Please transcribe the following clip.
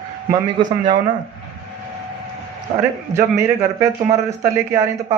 Mummy को समझाओ ना। अरे जब मेरे घर पे तुम्हारा रिश्ता लेके आ रही है तो।